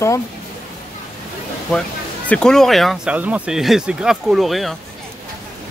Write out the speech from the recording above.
Ouais, c'est coloré, hein. Sérieusement, c'est grave coloré, hein.